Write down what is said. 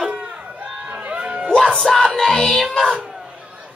What's our name?